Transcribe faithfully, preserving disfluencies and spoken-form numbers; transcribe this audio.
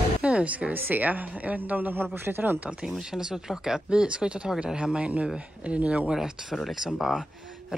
Nu ska vi se. Jag vet inte om de håller på att flytta runt allting, men det kändes utplockat. Vi ska ju ta tag i det här hemma nu i det nya året för att liksom bara.